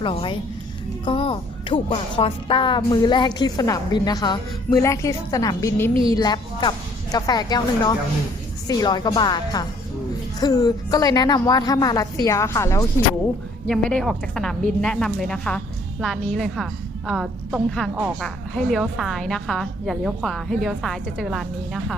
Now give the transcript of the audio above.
ร้อย ก็ถูกกว่าคอสตามื้อแรกที่สนามบินนะคะ มื้อแรกที่สนามบินนี้มีwrap กับกาแฟแก้วหนึ่งเนาะ แก้วหนึ่ง 400 กว่าบาทค่ะ คือก็เลยแนะนำว่าถ้ามารัสเซียค่ะ แล้วหิวยังไม่ได้ออกจากสนามบินแนะนำเลยนะคะ ร้านนี้เลยค่ะตรงทางออกอ่ะ ให้เลี้ยวซ้ายนะคะ อย่าเลี้ยวขวาให้เลี้ยวซ้ายจะเจอร้านนี้นะคะ